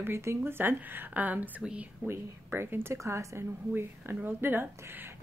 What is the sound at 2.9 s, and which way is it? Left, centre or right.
Speech, right.